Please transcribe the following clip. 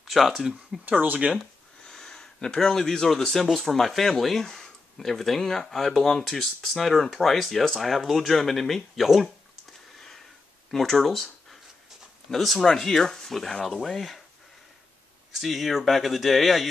Shout out to Turtles again. And apparently these are the symbols for my family. Everything. I belong to Snyder and Price. Yes, I have a little German in me. Yo! More turtles. Now this one right here, move the hat out of the way. See here back in the day, I